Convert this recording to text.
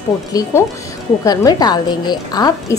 पोटली को कुकर में डाल देंगे। आप।